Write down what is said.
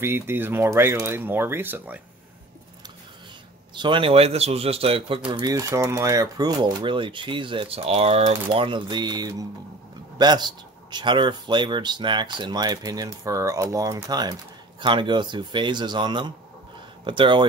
Eat these more regularly, more recently. So anyway, this was just a quick review showing my approval. Really, Cheez-Its are one of the best cheddar flavored snacks, in my opinion, for a long time. Kind of go through phases on them, but they're always